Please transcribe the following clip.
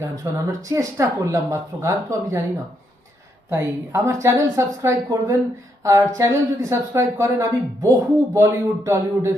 গান শোনানোর চেষ্টা করলাম মাত্র, গান তো আমি জানি না। তাই আমার চ্যানেল সাবস্ক্রাইব করবেন, আর চ্যানেল যদি সাবস্ক্রাইব করেন আমি বহু বলিউড টলিউডের।